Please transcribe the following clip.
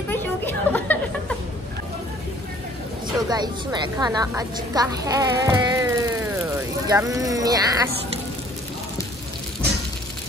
So guys, मेरा खाना आ चुका है। यम्मी।